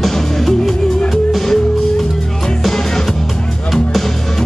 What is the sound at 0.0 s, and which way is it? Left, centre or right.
Music, centre.